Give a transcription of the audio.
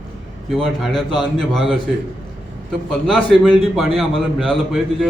किंवा ठाण्याचा अन्य भाग असेल, तर 50 MLD पाणी आम्हाला मिळालं पाहिजे. त्याच्या.